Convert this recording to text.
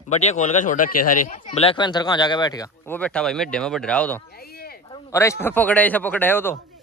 बटिया खोल के छोड़ रखे सारे। ब्लैक पैंथर कहाँ जाके बैठ गया? वो बैठा भाई मिड्डे में बढ़ रहा हो तो। और इस पर पकड़े, इसे पकड़े हो तो।